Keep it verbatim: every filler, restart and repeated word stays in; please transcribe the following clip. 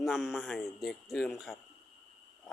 นำมาให้เด็กดื่มครับ